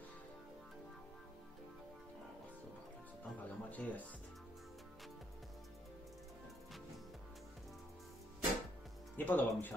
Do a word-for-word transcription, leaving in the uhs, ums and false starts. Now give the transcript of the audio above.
O, zobaczmy, co tam w aromacie jest. Nie podoba mi się.